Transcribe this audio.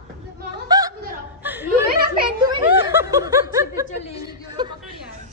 तुम्हें ना फेंक दूं मैं नीचे। पिक्चर लेने की पकड़ यार।